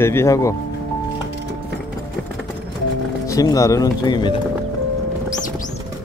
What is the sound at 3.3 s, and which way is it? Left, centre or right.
Speech, centre.